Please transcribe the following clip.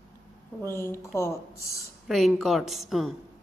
Raincoats. Raincoats. ആ.